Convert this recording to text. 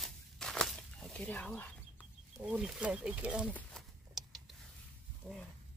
ហើយគេរោអូនេះផ្លែស្អីគេដល់នេះ។